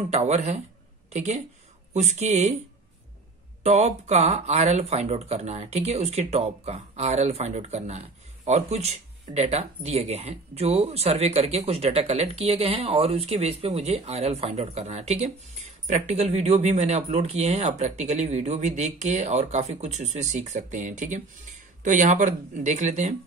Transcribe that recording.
Tower है, ठीक है, उसके टॉप का RL find out करना है, ठीक है, उसके टॉप का RL find out करना है। और कुछ डेटा दिए गए हैं जो सर्वे करके कुछ डेटा कलेक्ट किए गए हैं और उसके बेस पे मुझे RL find out करना है, ठीक है। प्रैक्टिकल वीडियो भी मैंने अपलोड किए हैं, आप प्रैक्टिकली वीडियो भी देख के और काफी कुछ उसमें सीख सकते हैं, ठीक है। तो यहाँ पर देख लेते हैं।